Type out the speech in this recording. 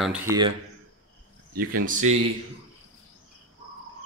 Here you can see.